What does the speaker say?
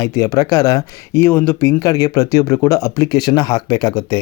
ಮಾಹಿತಿಯ ಪ್ರಕಾರ ಈ ಒಂದು ಪಿಂಕ್ ಕಾರ್ಡ್ಗೆ ಪ್ರತಿಯೊಬ್ಬರು ಕೂಡ ಅಪ್ಲಿಕೇಶನ್ನ ಹಾಕಬೇಕಾಗುತ್ತೆ.